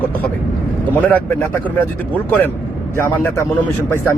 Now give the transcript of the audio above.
করতে হবে। তো মনে রাখবেন, নেতাকর্মীরা যদি ভুল করেন যে আমার নেতা মনোনয়ন পাইছে, আমি